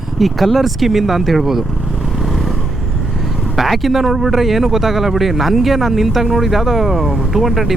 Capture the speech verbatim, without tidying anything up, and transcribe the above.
ಈ ಕಲರ್ ಸ್ಕೀಮಿಂದ ಅಂತ ಹೇಳ್ಬೋದು. ಬ್ಯಾಕಿಂದ ನೋಡ್ಬಿಟ್ರೆ ಏನು ಗೊತ್ತಾಗಲ್ಲ ಬಿಡಿ. ನನಗೆ ನಾನು ನಿಂತಾಗ ನೋಡಿದ್ದು ಯಾವುದೋ ಟೂ ಹಂಡ್ರೆಡ್.